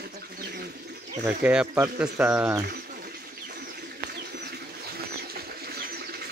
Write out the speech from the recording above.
Por aquella parte está.